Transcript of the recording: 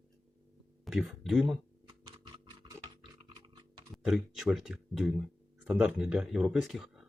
Пів дюйма, 3 чверті дюйми. Стандартні для європейських.